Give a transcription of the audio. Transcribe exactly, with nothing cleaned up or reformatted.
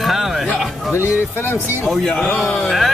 Gaan we. Ja. Willen jullie film zien? Oh ja.